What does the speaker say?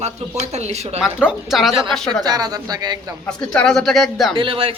মাত্র 4500 টাকা। মাত্র 4500 টাকা। 4000 টাকা একদম। আজকে 4000 টাকা একদম। ডেলিভারি।